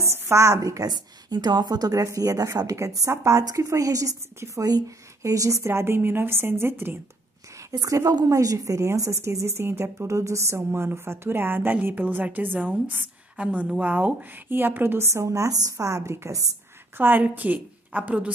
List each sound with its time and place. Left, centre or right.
0.1 s a woman's voice: right
5.7 s a woman's voice: right
7.9 s a woman's voice: right
16.9 s a woman's voice: right